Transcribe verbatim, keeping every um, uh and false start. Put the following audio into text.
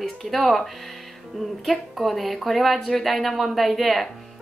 ですけど、うん、結構ね、これは重大な問題で。